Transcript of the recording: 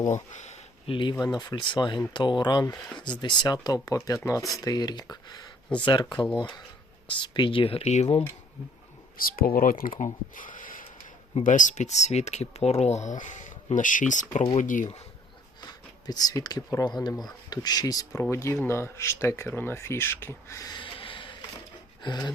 Ліве на Volkswagen Touran з 10 по 15 рік. Зеркало з підігрівом, з поворотником, без підсвітки порога на 6 проводів. Підсвітки порога нема. Тут 6 проводів на штекеру, на фішки.